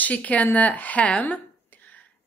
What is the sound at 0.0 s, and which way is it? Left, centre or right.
Speech, left.